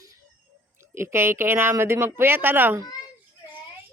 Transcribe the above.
Ikay naman di magpuyat, ano?